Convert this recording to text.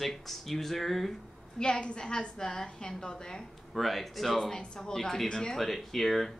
6 user. Yeah, because it has the handle there. Right, so nice to hold you could even put it here.